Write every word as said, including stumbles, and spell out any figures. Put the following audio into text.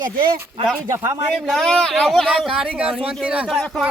જે આખી જફા મારી એમ ના, આવો, આવો. કારીગર શાંતિ રાખ.